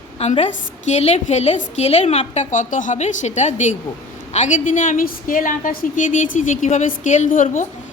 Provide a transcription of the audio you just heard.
আমরা স্কেলে ফেলে স্কেলের মাপটা কত হবে সেটা দেখব। আগের দিনে আমি স্কেল আঁকা শিখিয়ে দিয়েছি যে কীভাবে স্কেল ধরবো।